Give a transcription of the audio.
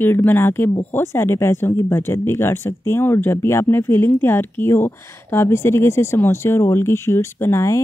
Sheet बना के बहुत सारे पैसों की बचत भी कर सकते हैं। और जब भी आपने फिलिंग तैयार की हो तो आप इस तरीके से समोसे और रोल की शीट्स बनाएं।